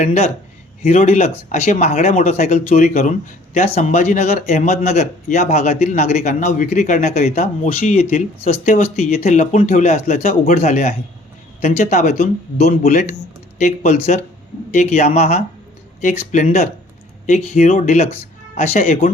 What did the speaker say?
Splendor, hero deluxe असे महागड्या motorcycle चोरी करून त्या संभाजीनगर, अहमदनगर या भागातील नागरिकांना विक्री करण्याकरिता मोशी येथील सस्तेवस्ती येथे लपून ठेवले असल्याचं उघड झाले आहे. त्यांच्या ताब्यातून दोन बुलेट, एक पल्सर, एक यामाहा, एक स्प्लेंडर, एक हिरो डिलक्स अशा एकूण.